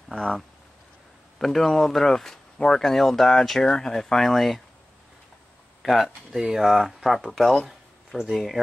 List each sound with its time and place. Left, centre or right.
0.1 s speech: centre
1.4 s speech: centre
5.8 s speech: centre